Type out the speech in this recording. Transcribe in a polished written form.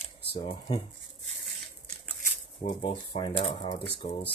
So we'll both find out how this goes.